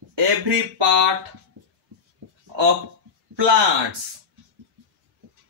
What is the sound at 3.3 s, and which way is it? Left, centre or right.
Speech, right.